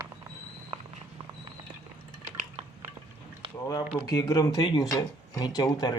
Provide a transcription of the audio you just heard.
તો હવે આપણું ઘી ગરમ થઈ ગયું છે, નીચે ઉતારી.